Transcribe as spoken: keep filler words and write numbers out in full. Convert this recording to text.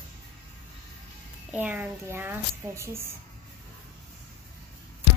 And yeah, scrunchies.